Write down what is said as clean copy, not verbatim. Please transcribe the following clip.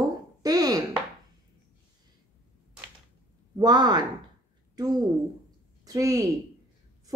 10. 1, 2, 3.